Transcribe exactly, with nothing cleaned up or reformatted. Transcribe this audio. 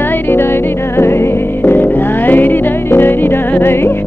Di-di-di-di-di.